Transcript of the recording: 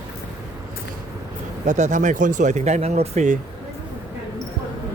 แล้วแต่ทำไมคนสวยถึงได้นั่งรถฟรี